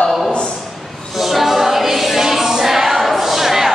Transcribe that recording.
So it is shells.